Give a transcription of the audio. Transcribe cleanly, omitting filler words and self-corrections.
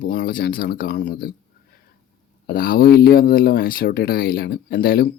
പോകാനുള്ള ചാൻസാണ് കാണുന്നത്. അതാവോ ഇല്ലയോ എന്നതെല്ലാം ആൻസലോട്ടിയുടെ കയ്യിലാണ്. എന്തായാലും.